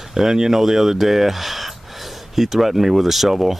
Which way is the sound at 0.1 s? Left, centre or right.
Centre.